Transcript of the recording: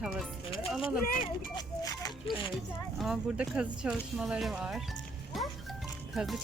Havası alalım. Evet. Ama burada kazı çalışmaları var. Kazı.